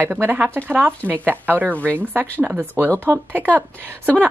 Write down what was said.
I'm going to have to cut off to make the outer ring section of this oil pump pickup. So I'm going to